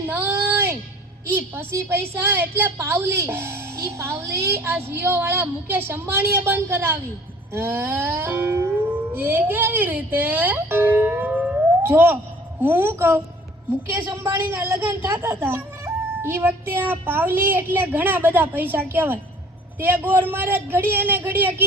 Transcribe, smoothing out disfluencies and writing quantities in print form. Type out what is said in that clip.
નહીં, ઈ પછી પૈસા એટલે પાવલી. ઈ પાવલી આ જીઓ વાળા મુકેશ અંબાણીએ બંધ કરાવી. હા, એ કેવી રીતે? જો હું કહું, મુકેશ અંબાણીના લગ્ન થતા હતા એ વખતે આ પાવલી એટલે ઘણા બધા પૈસા કહેવાય. તે ગોર મહારાજ ઘડીએ ને ઘડીએ.